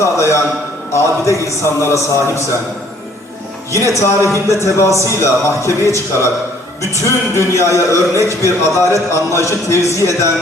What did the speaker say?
Adayan abide insanlara sahipsen, yine tarihinde tebaasıyla mahkemeye çıkarak bütün dünyaya örnek bir adalet anlayışı tevzi eden.